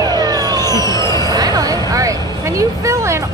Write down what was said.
Finally. All right. Can you fill in